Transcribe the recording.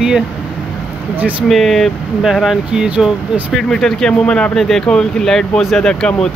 है, जिसमें मेहरान की जो स्पीड मीटर की अमूमन आपने देखा होगा कि लाइट बहुत ज़्यादा कम होती।